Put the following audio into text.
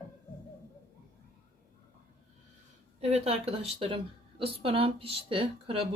Evet arkadaşlarım, ıspanağım pişti.